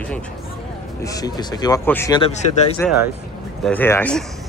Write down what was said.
Gente, que chique. Isso aqui, uma coxinha deve ser 10 reais. 10 reais.